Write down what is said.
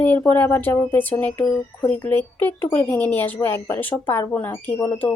এরপরে আবার যাবো পেছনে, একটু খড়িগুলো একটু একটু করে ভেঙে নিয়ে আসবো, একবারে সব পারবো না, কি বলো তো।